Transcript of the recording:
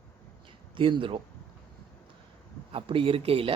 தீர்ந்துடும். அப்படி இருக்கையில்.